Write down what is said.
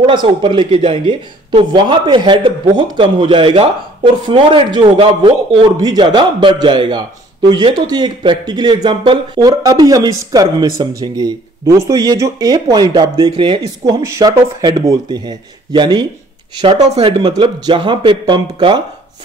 थोड़ा सा ऊपर लेके जाएंगे तो वहां पे हेड बहुत कम हो जाएगा और फ्लो रेट जो होगा वो और भी ज्यादा बढ़ जाएगा। तो ये तो थी एक प्रैक्टिकल एग्जांपल, और अभी हम इस कर्व में समझेंगे। दोस्तों ये जो ए पॉइंट आप देख रहे हैं इसको हम shut off head बोलते हैं, यानी shut off head मतलब जहां पे पंप का